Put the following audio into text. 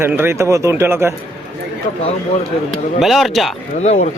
സെൻട്രീത്തെ പോത്തുകുട്ടികളൊക്കെ വില കുറച്ചാ?